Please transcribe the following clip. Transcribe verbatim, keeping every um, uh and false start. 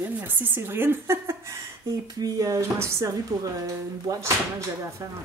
Merci Séverine. Et puis, euh, je m'en suis servie pour euh, une boîte justement que j'avais à faire en